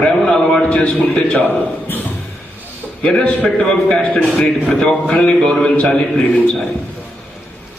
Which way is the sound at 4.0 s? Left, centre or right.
Left.